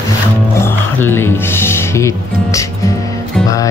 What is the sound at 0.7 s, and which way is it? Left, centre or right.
Speech, centre.